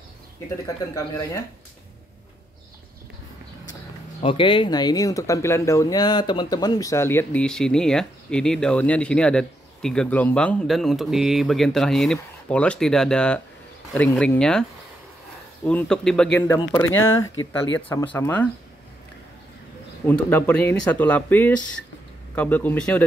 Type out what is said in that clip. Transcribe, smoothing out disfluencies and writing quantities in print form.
Kita dekatkan kameranya. Oke, nah ini untuk tampilan daunnya teman-teman bisa lihat di sini ya. Ini daunnya di sini ada 3 gelombang dan untuk di bagian tengahnya ini polos, tidak ada ring-ringnya. Untuk di bagian dampernya kita lihat sama-sama. Untuk dampernya ini satu lapis, kabel kumisnya udah